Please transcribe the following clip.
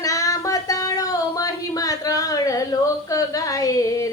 નામ તણો મહિમા ત્રણ લોક ગાય.